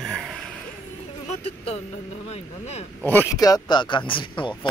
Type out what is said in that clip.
埋まってったんじゃないんだね。置いてあった感じも。